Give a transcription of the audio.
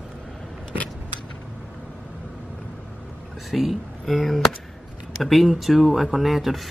See, and the pin 2 I connect to the